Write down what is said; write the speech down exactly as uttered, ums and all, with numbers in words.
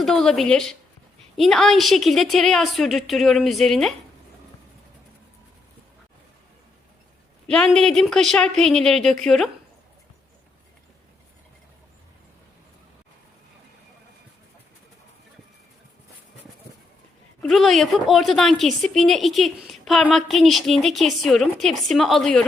Da olabilir. Yine aynı şekilde tereyağı sürdürttürüyorum üzerine. Rendelediğim kaşar peynirleri döküyorum. Rulo yapıp ortadan kesip yine iki parmak genişliğinde kesiyorum. Tepsime alıyorum.